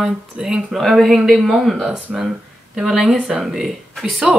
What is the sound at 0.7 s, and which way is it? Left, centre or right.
Speech, centre.